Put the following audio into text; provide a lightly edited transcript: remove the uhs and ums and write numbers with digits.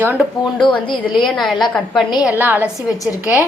கொஞ்சோண்டு பூண்டும் வந்து இதுலேயே நான் எல்லாம் கட் பண்ணி எல்லாம் அலசி வச்சுருக்கேன்.